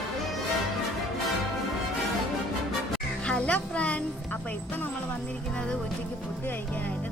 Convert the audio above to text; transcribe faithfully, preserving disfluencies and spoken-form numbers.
Hello friends, അപ്പോൾ ഇപ്പം നമ്മൾ വന്നിരിക്കുന്നത് ഉച്ചയ്ക്ക് ഫുഡ് കഴിക്കാനായിട്ട്.